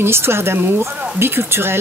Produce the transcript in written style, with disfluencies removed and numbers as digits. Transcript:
Une histoire d'amour biculturel.